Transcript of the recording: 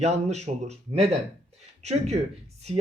Yanlış olur. Neden? Çünkü